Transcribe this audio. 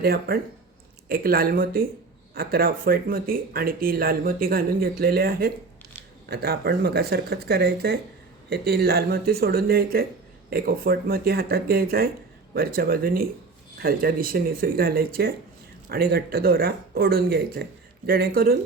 आपण एक लाल मोती, 11 ऑफव्हाईट मोती आणि 3 लाल मोती घालून घेतलेले आहेत. आता आपण मगासारखंच करायचं आहे. हे 3 लाल मोती सोडून द्यायचे, एक ऑफव्हाईट मोती हातात घ्यायचा आहे, वरच्या बाजूनी खालच्या दिशेने सुई घालायची आहे आणि घट्ट दोरा ओढून घ्यायचा आहे, जेणेकरून.